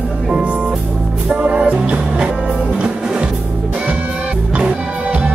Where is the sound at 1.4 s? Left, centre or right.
Right.